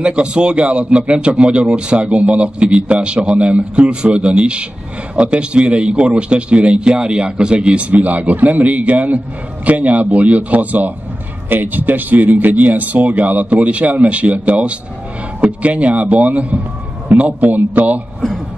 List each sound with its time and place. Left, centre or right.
0.0 s a man's voice: centre